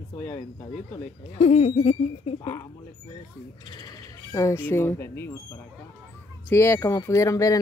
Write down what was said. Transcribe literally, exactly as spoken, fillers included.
Soy aventadito, le dije a ella. Vámonos pues, y, y Ay, sí. nos venimos para acá. Sí, es como pudieron ver en